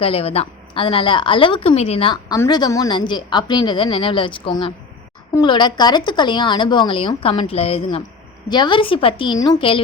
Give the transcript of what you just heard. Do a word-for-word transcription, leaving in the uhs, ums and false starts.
தான். அதனால் அளவுக்கு மீறினா அமிர்தமும் நஞ்சு அப்படின்றத நினைவில் வச்சுக்கோங்க. உங்களோட கருத்துக்களையும் அனுபவங்களையும் கமெண்ட்டில் எழுதுங்க. ஜவ்வரிசி பற்றி இன்னும் கேள்வி.